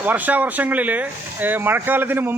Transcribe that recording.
വർഷാവർഷങ്ങളിൽ മഴക്കാലത്തിന് മുമ്പ്.